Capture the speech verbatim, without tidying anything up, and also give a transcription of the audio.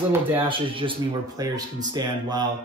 Little dashes just mean where players can stand while